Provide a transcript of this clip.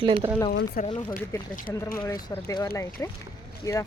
ಇಲ್ಲಿಂತ್ರ ನಾವು ಒಂದು ಸಲನೂ ಹೋಗಿದ್ದಿಲ್ಲ ರೀ ಚಂದ್ರಮೌಳೇಶ್ವರ ದೇವಾಲಯಕ್ಕೆ ರೀ. ಇದ.